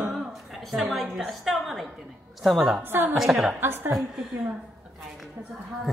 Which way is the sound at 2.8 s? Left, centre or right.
Right.